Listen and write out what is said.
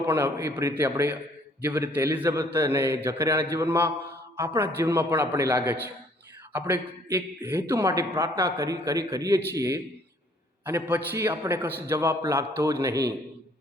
પણ એ રીતે આપણે જેવી રીતે એલિઝાબેથ અને જકરિયાના જીવનમાં, આપણા જીવનમાં પણ આપણે લાગે છે. આપણે એક હેતુ માટે પ્રાર્થના કરી કરી કરીએ છીએ અને પછી આપણે કશું જવાબ લાગતો જ નહીં.